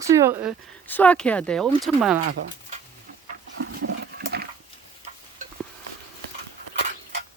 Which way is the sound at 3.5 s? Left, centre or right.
Right.